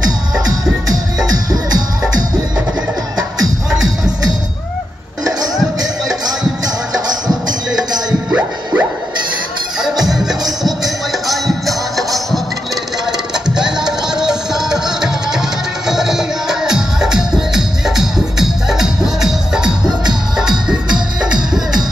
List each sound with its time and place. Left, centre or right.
0.8 s music: right
5.2 s music: right
8.3 s music: right
10.0 s music: centre